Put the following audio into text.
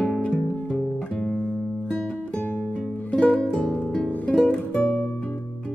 (no speech)